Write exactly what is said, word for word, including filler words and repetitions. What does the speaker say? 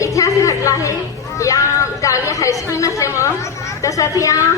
इतिहास घडला आहे या गावी हायस्कूल नसल्यामुळं. तसंच या.